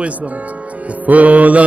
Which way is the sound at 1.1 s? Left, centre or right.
Right.